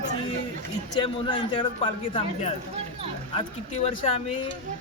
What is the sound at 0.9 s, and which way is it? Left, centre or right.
Speech, centre.